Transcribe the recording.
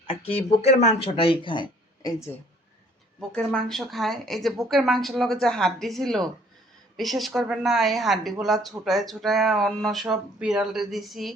আর কি বুকের মাংসটাই খায়। এই যে বুকের মাংস খায়। এই যে বুকের মাংসের লগে যে হাড্ডি ছিল, বিশ্বাস করবেন না, এই হাড্ডিগুলা ছুটায় ছুটায় অন্য সব বিড়ালরে দিছি।